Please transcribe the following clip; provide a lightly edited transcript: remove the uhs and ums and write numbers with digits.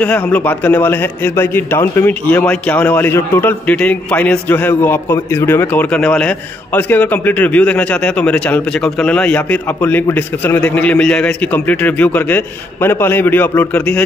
जो है हम लोग बात करने वाले हैं इस बाइक की down payment EMI क्या होने वाली है, जो total detailing finance जो है वो आपको इस वीडियो में कवर करने वाले हैं। और इसके अगर कंप्लीट रिव्यू देखना चाहते हैं तो मेरे चैनल पर चेकआउट कर लेना, या फिर आपको लिंक डिस्क्रिप्शन में देखने के लिए मिल जाएगा। इसकी कंप्लीट रिव्यू करके मैंने पहले ही वीडियो अपलोड कर दी है।